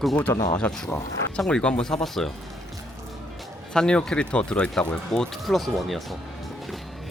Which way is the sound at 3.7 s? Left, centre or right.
Centre.